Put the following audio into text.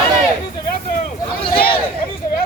కనీస వేతనం. కనీస.